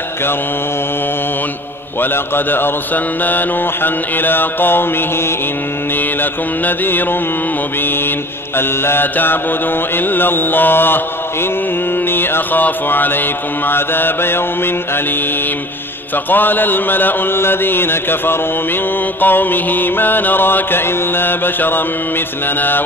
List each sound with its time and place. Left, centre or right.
2.0 s mantra: left
6.6 s mantra: left
8.5 s mantra: left
12.1 s mantra: left
16.3 s mantra: left